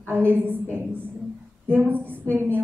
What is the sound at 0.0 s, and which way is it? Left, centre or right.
Speech, right.